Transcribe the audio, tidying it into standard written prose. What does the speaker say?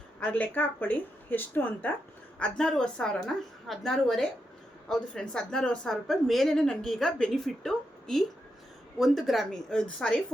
ಆಗ ಲೆಕ್ಕ ಹಾಕ್ಕೊಳ್ಳಿ ಎಷ್ಟು ಅಂತ. 16,500ನ, 16.5. ಹೌದು ಫ್ರೆಂಡ್ಸ್, 16,500 ರೂಪಾಯಿ ಮೇಲೇ ನನಗೆ ಈಗ ಬೆನಿಫಿಟ್ಟು ಈ 1 ಗ್ರಾಮಿ, ಸಾರಿ.